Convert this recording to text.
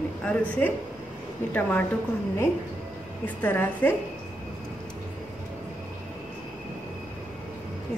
और उसे ये टमाटो को हमने इस तरह से।